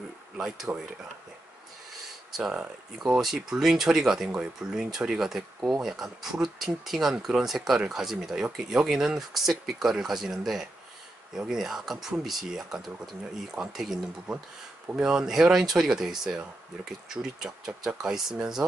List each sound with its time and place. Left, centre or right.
0.7 s speech: right
2.3 s speech: centre